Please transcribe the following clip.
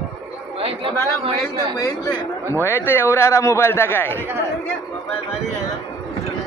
महेश तर एवढा मोबाईल काय.